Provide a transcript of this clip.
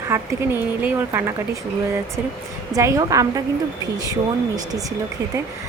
হাত থেকে নিয়ে নিলেই ওর কান্নাকাটি শুরু হয়ে যাচ্ছিলো। যাই হোক, আমটা কিন্তু ভীষণ মিষ্টি ছিল খেতে।